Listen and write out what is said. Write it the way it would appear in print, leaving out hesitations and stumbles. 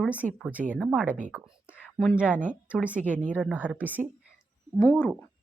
ತುಳಸಿ ಪೂಜೆಯನ್ನು ಮಾಡಬೇಕು. ಮುಂಜಾನೆ ತುಳಸಿಗೆ ನೀರನ್ನು ಅರ್ಪಿಸಿ 3.